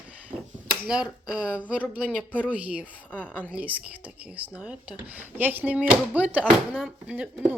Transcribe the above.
Для вироблення пирогів англійських таких, знаєте. Я їх не вмію робити, але вона не, ну,